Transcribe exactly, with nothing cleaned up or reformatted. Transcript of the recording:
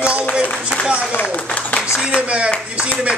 All the way from Chicago. You've seen him at you've seen him at.